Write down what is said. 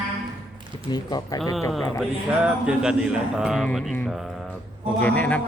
คลิปนี้ก็ใกล้จะจบแล้ว สวัสดีครับ เจอกันอีกแล้วครับสวัสดีครับ โอเคแนะนำ